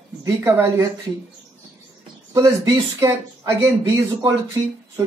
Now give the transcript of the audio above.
B का value है 3 plus b square, again b is equal to 3, so.